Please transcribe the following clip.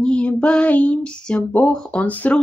Не боимся, Бог, он с.